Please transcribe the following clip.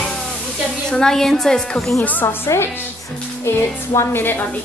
So now Yenze is cooking his sausage. It's 1 minute on